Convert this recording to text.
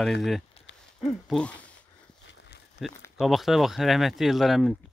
Idi. Bu qabaqda bax rəhmətli Eldar əmin.